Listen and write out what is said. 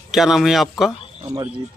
क्या नाम है आपका? अमरजीत।